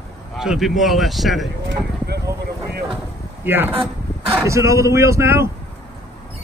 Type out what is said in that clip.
So it'll be more or less centered. Over the wheels. Yeah. Is it over the wheels now?